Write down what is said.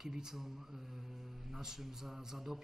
Kibicom naszym za doping.